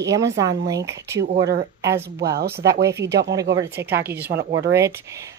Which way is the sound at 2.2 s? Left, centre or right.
Right.